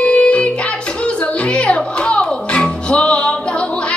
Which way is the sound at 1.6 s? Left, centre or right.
Centre.